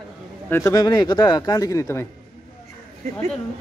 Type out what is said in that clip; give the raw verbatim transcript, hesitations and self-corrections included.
अनि तपाईँ पनि कता कहाँदेखि नि तपाईँ?